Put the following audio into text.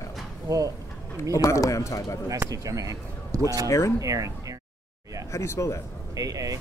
Well, oh, by the way, I'm Ty, by the way. Nice to meet you. I'm Aaron. What's Aaron? Aaron. Yeah. How do you spell that? A.